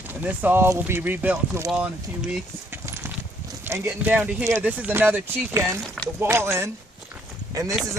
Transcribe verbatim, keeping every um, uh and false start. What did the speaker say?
And this all will be rebuilt into a wall in a few weeks. And getting down to here, this is another cheek end, the wall end. And this is